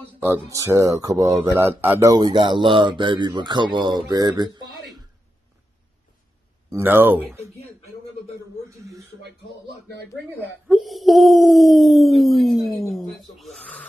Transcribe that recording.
Uncle Chill, come on, man. I know we got love, baby, but come on, baby. No. Again, I don't have a better word to use, so I call it luck. Now I bring you that. Ooh.